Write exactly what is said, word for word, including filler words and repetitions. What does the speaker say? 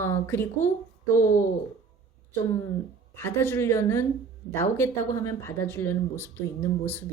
어, 그리고 또 좀 받아주려는, 나오겠다고 하면 받아주려는 모습도 있는 모습.